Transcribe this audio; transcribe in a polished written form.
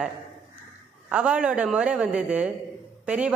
அவளோட முறை வந்தது. பெரியவா.